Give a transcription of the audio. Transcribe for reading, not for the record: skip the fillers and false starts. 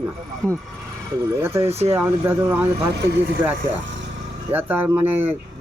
না। এগুলো এরা তো এসে আমাদের বেড়াতে, আমাদের ভারত থেকে গিয়েছে বেড়াতে। এরা তার মানে।